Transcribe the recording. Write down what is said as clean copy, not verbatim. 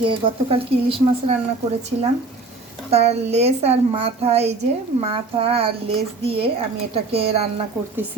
যে গতকালকে ইলিশ মাছ রান্না করেছিলাম, তার লেজ আর মাথা, এই যে মাথা আর লেজ দিয়ে আমি এটাকে রান্না করতেছি।